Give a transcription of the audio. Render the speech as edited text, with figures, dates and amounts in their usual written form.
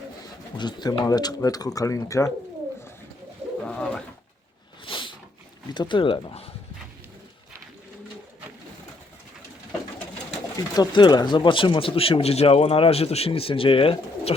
Może tutaj ma letko kalinkę. Ale... I to tyle, no. I to tyle. Zobaczymy, co tu się będzie działo. Na razie to się nic nie dzieje.